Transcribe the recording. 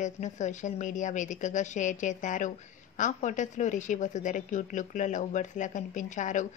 ఫొటోస్ను social media వేదికగా share చేశారు. ఆ ఫొటోస్లో రిషి వసుధర క్యూట్ లుక్లో లవ్ బర్డ్స్లా కనిపించారు.